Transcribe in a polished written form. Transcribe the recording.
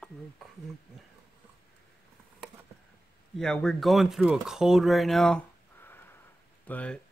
Real quick. Yeah, we're going through a cold right now, but